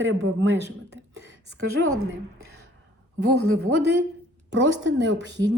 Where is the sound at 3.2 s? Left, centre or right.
Right.